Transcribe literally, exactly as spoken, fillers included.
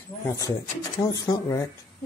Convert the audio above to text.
That's it. No, it's not wrecked.